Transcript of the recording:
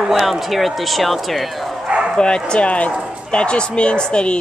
Overwhelmed here at the shelter, but that just means that